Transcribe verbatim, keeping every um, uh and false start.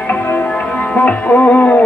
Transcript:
Buku.